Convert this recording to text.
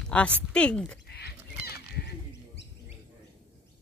Astig.